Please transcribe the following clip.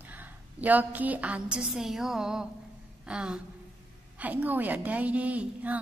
여기 앉으세요. Hãy ngồi ở đây đi.